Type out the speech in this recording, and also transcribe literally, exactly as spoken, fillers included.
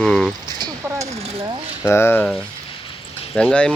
ம். சூப்பராக இருக்குதுல்ல? ஆ, வெங்காயம்.